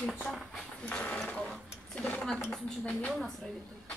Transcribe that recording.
Слідча Полякова. Ці документи на сьогоднішній день є у нас райвідділі?